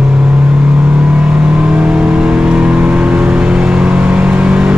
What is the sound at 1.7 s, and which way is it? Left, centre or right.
Vehicle, right.